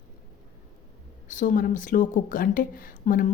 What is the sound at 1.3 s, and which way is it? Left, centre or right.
Speech, left.